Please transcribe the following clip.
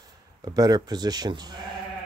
a better position.